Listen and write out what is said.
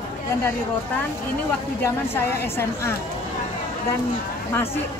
Yang dari rotan ini waktu zaman saya SMA dan masih.